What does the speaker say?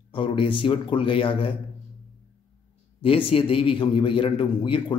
அவருடைய சிவற்கொள்கையாக தேசிய தெய்வீகம் இவை இரண்டும் உயிர்.